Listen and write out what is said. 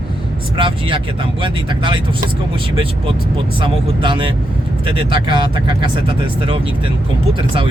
Sprawdzi, jakie tam błędy i tak dalej. To wszystko musi być pod samochód dany. Wtedy taka kaseta, ten sterownik, ten komputer cały.